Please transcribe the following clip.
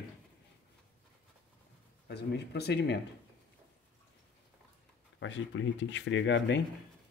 Fazer o mesmo procedimento. A pasta de polir a gente tem que esfregar bem.